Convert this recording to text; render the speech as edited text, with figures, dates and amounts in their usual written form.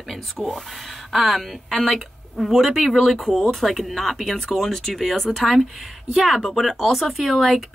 In school. And like, would it be really cool to like not be in school and just do videos all the time? Yeah, but would it also feel like